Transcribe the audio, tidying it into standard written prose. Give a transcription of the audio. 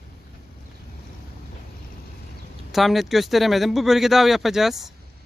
Tam net gösteremedim. Bu bölgede av yapacağız.